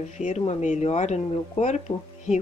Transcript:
Ver uma melhora no meu corpo?